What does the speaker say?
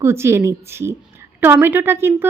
কুচিয়ে নিচ্ছি। টমেটোটা কিন্তু